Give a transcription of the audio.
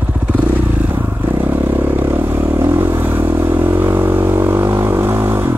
(no speech)